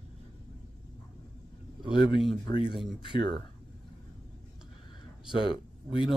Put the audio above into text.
Living, breathing, pure. So we don't.